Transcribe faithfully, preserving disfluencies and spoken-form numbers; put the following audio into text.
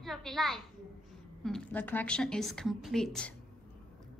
Mm, the collection is complete.